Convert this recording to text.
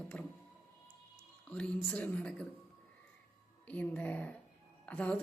அப்புறம் ஒரு இன்சிடென்ட் நடக்குது. இந்த அதாவது.